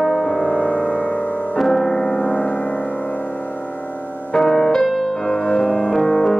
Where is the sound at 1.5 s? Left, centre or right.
Centre.